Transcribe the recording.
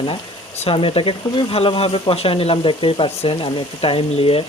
না। সো আমি এটাকে খুবই ভালোভাবে কষায় নিলাম, দেখতেই পাচ্ছেন আমি একটু টাইম নিয়ে।